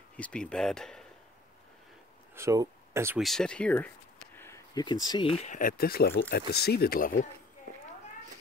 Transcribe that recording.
He's being bad. So as we sit here, you can see at this level, at the seated level,